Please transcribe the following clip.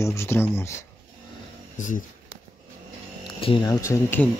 ب2 دراهم ونص. زيد كاين عاوتاني كاين.